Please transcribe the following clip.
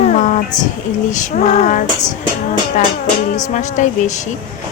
মাছ, ইলিশ মাছ, তারপর ইলিশ মাছটাই বেশি।